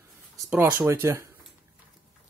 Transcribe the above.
Спрашивайте.